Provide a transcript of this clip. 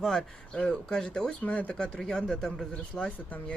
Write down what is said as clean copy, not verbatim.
Кажете, ось в мене така троянда там розрослася, там я.